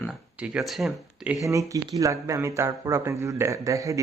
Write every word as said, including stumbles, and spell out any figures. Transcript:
না, ঠিক আছে? তো এখানে কি কি লাগবে আমি তারপর আপনাদের দেখাই।